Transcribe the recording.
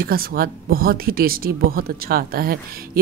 का स्वाद बहुत ही टेस्टी, बहुत अच्छा आता है। ये।